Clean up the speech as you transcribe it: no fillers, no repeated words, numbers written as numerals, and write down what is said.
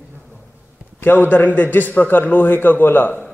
क्या उदाहरण दिया? जिस प्रकार लोहे का गोला।